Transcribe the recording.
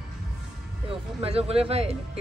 Mas eu vou levar ele.